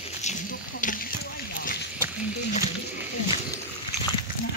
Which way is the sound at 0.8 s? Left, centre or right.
Left.